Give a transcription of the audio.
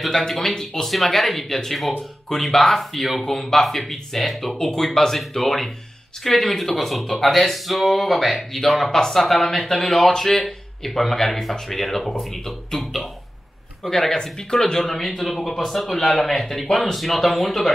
Tanti commenti, o se magari vi piacevo con i baffi o con baffi e pizzetto o coi basettoni, scrivetemi tutto qua sotto. Adesso vabbè, gli do una passata alla lametta veloce e poi magari vi faccio vedere dopo che ho finito tutto. Ok ragazzi, piccolo aggiornamento dopo che ho passato la lametta. Di qua non si nota molto perché